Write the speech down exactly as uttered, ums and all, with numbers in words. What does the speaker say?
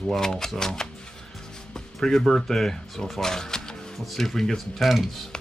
Well. So pretty good birthday so far. Let's see if we can get some tens.